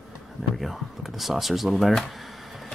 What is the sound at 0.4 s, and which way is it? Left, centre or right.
Speech, centre.